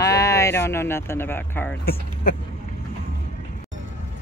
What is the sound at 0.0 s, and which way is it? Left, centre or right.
Speech, centre.